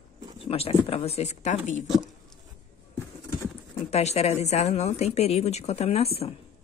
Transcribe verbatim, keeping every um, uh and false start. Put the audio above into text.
Deixa eu mostrar aqui pra vocês que tá viva, ó. Quando tá esterilizada, não tem perigo de contaminação.